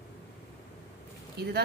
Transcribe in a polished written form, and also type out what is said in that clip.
இதுதான்.